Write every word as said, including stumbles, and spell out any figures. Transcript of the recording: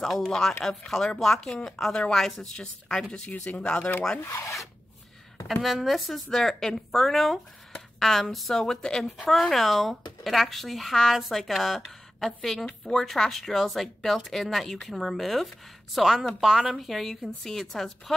A lot of color blocking. Otherwise, it's just, I'm just using the other one. And then this is their Inferno. Um, so with the Inferno, it actually has like a, a thing for trash drills like built in that you can remove. So on the bottom here, you can see it says push.